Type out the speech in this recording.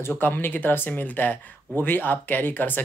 जो कंपनी की तरफ से मिलता है वो भी आप कैरी कर सकते।